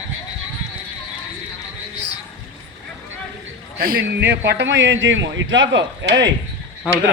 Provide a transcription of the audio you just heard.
తల్లి, నే కొట్టమో ఏం చేయము, ఇటు రాకో. ఏయ్. వదిలే.